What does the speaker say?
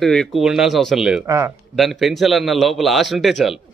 ఎక్కువ ఉండాల్సిన అవసరం లేదు, దాన్ని పెంచాలన్న లోపల ఆశ ఉంటే చాలు.